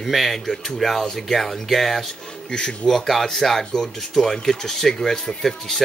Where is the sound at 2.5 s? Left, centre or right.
Left.